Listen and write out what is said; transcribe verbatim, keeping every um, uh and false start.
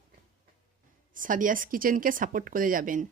Sadia's কিচেনকে support করে যাবেন।